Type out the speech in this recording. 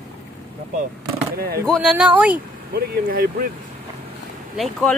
Napa. Kana Go na na oy. Mo lagi yung hybrid. Like.